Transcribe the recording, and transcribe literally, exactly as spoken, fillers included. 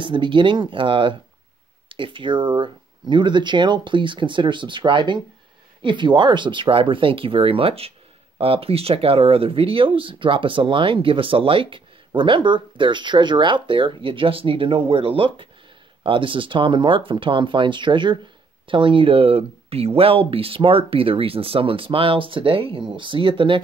In the beginning, uh, if you're new to the channel, please consider subscribing. If you are a subscriber, thank you very much. Uh, please check out our other videos. Drop us a line, give us a like. Remember, there's treasure out there. You just need to know where to look. Uh, this is Tom and Mark from Tom Finds Treasure, telling you to be well, be smart, be the reason someone smiles today, and we'll see you at the next.